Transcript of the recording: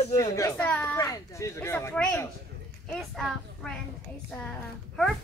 It's a friend. It's a friend. It's a her.